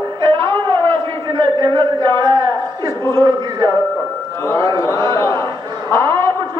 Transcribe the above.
اعلان ہونا سی جنہیں جنت جانا ہے، اس بزرگ دی زیارت کرو۔ آپ۔